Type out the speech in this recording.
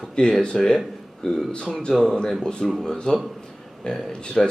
복귀해서의 그 성전의 모습을 보면서 이스라엘.